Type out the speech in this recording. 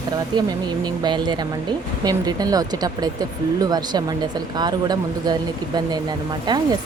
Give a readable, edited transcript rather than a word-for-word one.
తర్వాత ఇక మేము ఈవినింగ్ బయలుదేరామండి. మేము రిటర్న్లో వచ్చేటప్పుడు అయితే ఫుల్ వర్షం అండి. అసలు కారు కూడా ముందు గదిలికి ఇబ్బంది అయింది అనమాట. ఇక.